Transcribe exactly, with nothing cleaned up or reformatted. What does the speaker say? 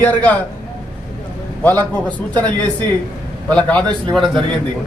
క్లియర్గా వాళ్ళకు ఒక సూచన చేసి వాళ్ళకు ఆదేశాలు ఇవ్వడం జరిగింది.